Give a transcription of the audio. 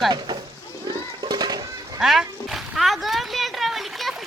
काय हा? अगं, मेंढरावाली केस.